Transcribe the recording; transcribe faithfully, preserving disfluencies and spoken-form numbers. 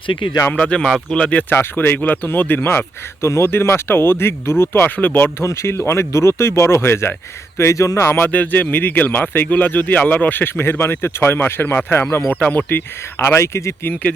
হচ্ছে কি যে আমরা যে মাছগুলা দিয়ে চাষ করি, এইগুলা তো নদীর মাছ। তো নদীর মাছটা অধিক দ্রুত আসলে বর্ধনশীল, অনেক দ্রুতই বড় হয়ে যায়। তো এই জন্য আমাদের যে মিরিগেল মাছ, এইগুলা যদি আল্লাহর অশেষ মেহেরবানিতে ছয় মাসের মাথায় আমরা মোটামুটি আড়াই কেজি তিন কেজি।